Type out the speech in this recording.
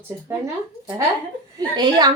তাই না? হ্যাঁ, এই।